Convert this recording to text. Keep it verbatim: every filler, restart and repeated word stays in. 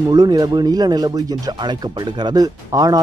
முழு நிலவு நீல நிலவு என்று அழைக்கப்படுகிறது. ஆனால்.